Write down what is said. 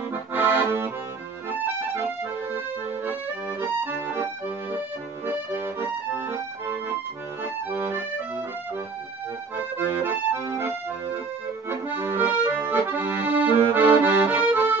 (no speech)